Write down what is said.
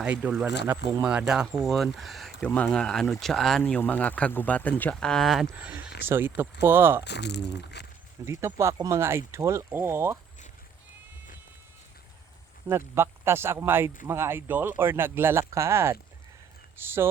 Idol, wala na pong mga dahon, yung mga ano dyan, yung mga kagubatan dyan. So ito po. Dito po ako, mga idol, oh. Nagbaktas ako, mga idol, or naglalakad. So